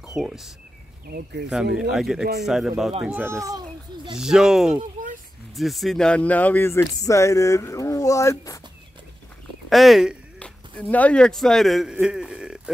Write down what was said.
Course. Okay. Family, I get excited about things like this. Yo, do you see now? Now he's excited. What? Hey, now you're excited.